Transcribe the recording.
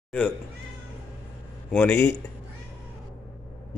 Yep. Want to eat?